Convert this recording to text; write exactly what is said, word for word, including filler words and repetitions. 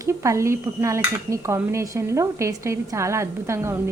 పల్లి పుట్నాల చట్నీ కాంబినేషన్లో టేస్ట్ అయితే చాలా అద్భుతంగా ఉంది.